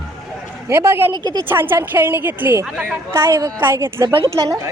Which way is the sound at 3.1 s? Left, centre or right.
Right.